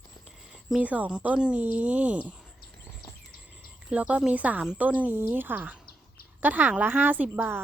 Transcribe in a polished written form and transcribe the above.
มีสองต้นนี้ แล้วก็มีสามต้นนี้ค่ะ กระถางละ50 บาท